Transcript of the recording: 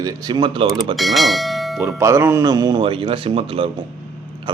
சிம்மத்தில் வந்து பார்த்திங்கன்னா ஒரு 11/3 வரைக்கும் தான் சிம்மத்தில் இருக்கும்.